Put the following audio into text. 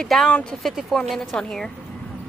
Down to 54 minutes on here.